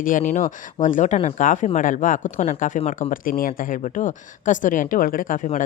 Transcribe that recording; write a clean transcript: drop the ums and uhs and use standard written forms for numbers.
ಇದೆಯಾ ನೀನು? ಒಂದು ಲೋಟ ನಾನು ಕಾಫಿ ಮಾಡಲ್ವಾ? ಕುತ್ಕೊಂಡು ನಾನು ಕಾಫಿ ಮಾಡ್ಕೊಂಬರ್ತೀನಿ ಅಂತ ಹೇಳ್ಬಿಟ್ಟು ಕಸ್ತೂರಿ ಆಂಟಿ ಒಳಗಡೆ ಕಾಫಿ ಮಾಡೋದು.